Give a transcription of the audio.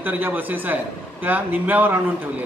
इतर ज्या बसेस आहेत त्या निम्म्यावर आणून ठेवलेल्या.